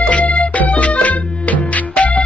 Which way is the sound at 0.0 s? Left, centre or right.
Left.